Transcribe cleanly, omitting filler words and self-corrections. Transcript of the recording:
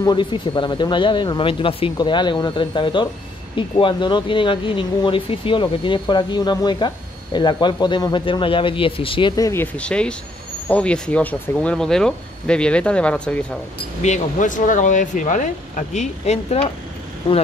Un orificio para meter una llave, normalmente una 5 de Allen o una 30 de Torx, y cuando no tienen aquí ningún orificio, lo que tiene es por aquí una mueca en la cual podemos meter una llave 17, 16 o 18, según el modelo de bieleta de barra estabilizador. Bien, os muestro lo que acabo de decir, ¿vale? Aquí entra una